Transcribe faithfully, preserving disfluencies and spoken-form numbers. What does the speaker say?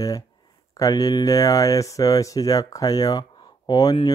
갈릴레아에서 시작하여 온.